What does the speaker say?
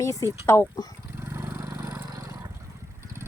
มีสิทธิ์ตก